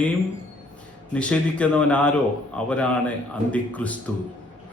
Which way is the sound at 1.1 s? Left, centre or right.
Centre.